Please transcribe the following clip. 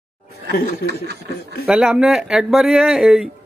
তাহলে আপনি একবারই এই।